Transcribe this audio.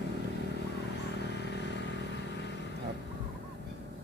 ครับ